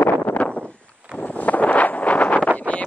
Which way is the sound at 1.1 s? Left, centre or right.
Left.